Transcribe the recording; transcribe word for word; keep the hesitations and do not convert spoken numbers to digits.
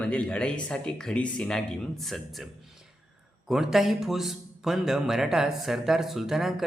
म्हणजे लढाईसाठी खडी सेना घेऊन सज्ज. कोणताही फौजबंद मराठा सरदार सुलतानाकडे.